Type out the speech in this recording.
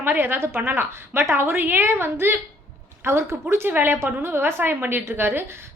மாதிரி ஏதாவது பண்ணலாம். பட் அவர் ஏன் வந்து அவருக்கு பிடிச்ச வேலையை பண்ணணும்னு விவசாயம் பண்ணிட்டு இருக்காரு?